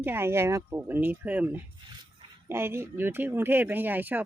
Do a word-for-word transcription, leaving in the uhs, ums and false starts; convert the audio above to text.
ยายยายมาปลูกอันนี้เพิ่มนะ ยายที่อยู่ที่กรุงเทพนะยายชอบ